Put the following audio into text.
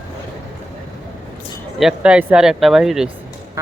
একটা আইছে আর একটা বাহির হইছে।